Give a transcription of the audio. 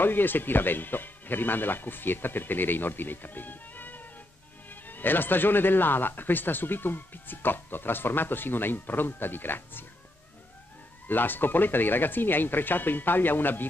Toglie se tira vento e rimane la cuffietta per tenere in ordine i capelli. È la stagione dell'ala, questa ha subito un pizzicotto, trasformatosi in una impronta di grazia. La scopoletta dei ragazzini ha intrecciato in paglia una